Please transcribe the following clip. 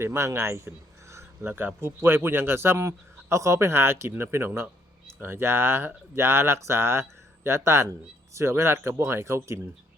ได้มาง่ายขึ้น แล้วก็ผู้ป่วยผู้หยังก็ซ้ำเอาเขาไปหากินนะพี่น้องเนาะ ยารักษายาต้านเชื้อไวรัสก็บ่ให้เขากิน